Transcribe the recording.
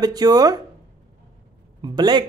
बच्चों? ब्लैक।